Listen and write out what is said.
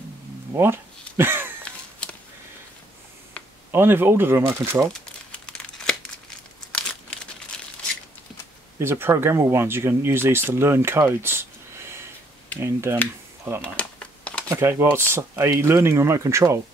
What? I never ordered a remote control. These are programmable ones. You can use these to learn codes. And I don't know. Okay, well, it's a learning remote control.